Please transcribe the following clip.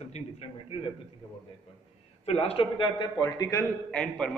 Something different matter, you have to think about that point. फिर last topic आता है political and.